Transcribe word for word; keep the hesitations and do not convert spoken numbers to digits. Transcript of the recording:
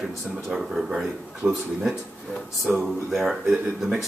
And cinematographer are very closely knit, Yeah. so they're, the mix.